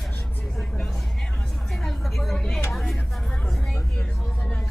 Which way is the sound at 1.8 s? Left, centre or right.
Centre.